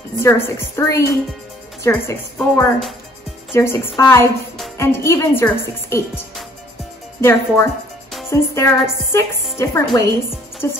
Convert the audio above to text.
063, 064, 065, and even 068. Therefore, since there are 6 different ways to